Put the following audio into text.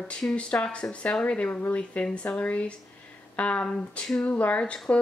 2 stalks of celery, they were really thin celeries. 2 large cloves.